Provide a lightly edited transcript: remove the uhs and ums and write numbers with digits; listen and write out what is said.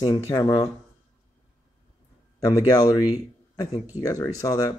Same camera. And the gallery, I think you guys already saw that.